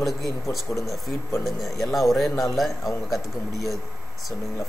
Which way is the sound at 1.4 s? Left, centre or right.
Centre.